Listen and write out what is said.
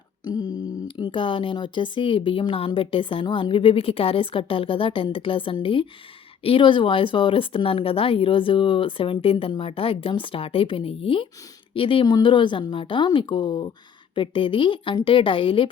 ఇంకా నేను వచ్చేసి బియ్యం నానబెట్టేశాను. అన్వి బేబీకి క్యారేజ్ కట్టాలి కదా! 10th class అండి. ఈరోజు వాయిస్ ఓవర్ ఇస్తున్నాను కదా! ఈరోజు 17th అనమాట. ఎగ్జామ్స్ స్టార్ట్ అయిపోయినాయి. ఇది ముందు రోజు అనమాట మీకు పెట్టేది. అంటే డైలీ.